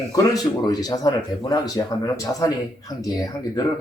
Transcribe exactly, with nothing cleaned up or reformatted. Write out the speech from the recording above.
그런 식으로 이제 자산을 배분하기 시작하면 자산이 한 개, 한 개 늘어가.